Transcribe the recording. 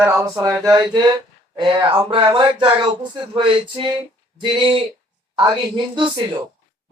আলোচনায় যাই যে আমরা এমন এক জায়গায় উপস্থিত হয়েছি যিনি আগে হিন্দু ছিল।